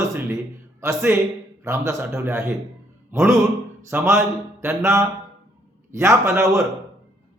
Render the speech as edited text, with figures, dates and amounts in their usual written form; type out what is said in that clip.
असलेले असे रामदास आठवले आहेत. म्हणून समाज त्यांना या पदावर.